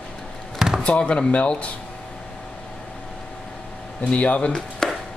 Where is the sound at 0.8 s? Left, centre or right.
Left.